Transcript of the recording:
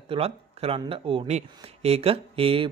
ඇතුළත් කරන්න ඕනේ. ඒක ඒ.